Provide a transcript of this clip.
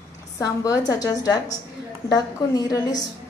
Some birds such as ducks, duck ನೀರಲ್ಲಿ.